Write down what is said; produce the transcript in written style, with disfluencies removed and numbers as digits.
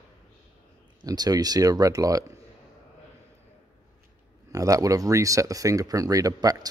until you see a red light. Now that would have reset the fingerprint reader back